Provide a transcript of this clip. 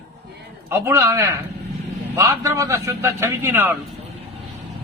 అప్పుడు ఆమె భాద్రపద శుద్ధ చవితి నాడు.